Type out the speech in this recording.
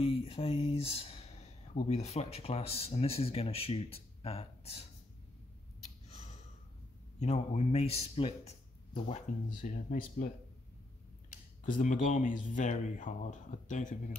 Phase will be the Fletcher class, and this is going to shoot at, you know what, we may split the weapons here, may split, because the Mogami is very hard. I don't think we're going